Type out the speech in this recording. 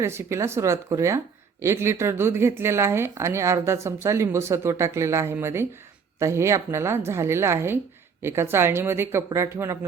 रेसिपीला सुरुवात करूया. 1 लिटर दूध घेतलेलं आहे आणि अर्धा चमचा लिंबू सत्व टाकलेला आहे मध्ये. तर हे आपल्याला झालेलं आहे. एका चाळणीमध्ये कपडा ठेवून आपण.